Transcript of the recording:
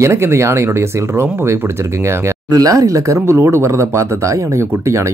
எனக்கு இந்த யானையினுடைய செயல் ரொம்பவே பிடிச்சிருக்குங்க. ஒரு லாரியில கரும்பு லோடு வர்றதை பார்த்த தாய் யானையும் குட்டி யானையும்.